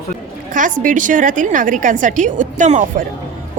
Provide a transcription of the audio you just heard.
खास बीड शहरातील नागरिकांसाठी उत्तम ऑफर.